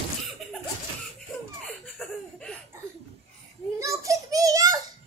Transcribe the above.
No, kick me out!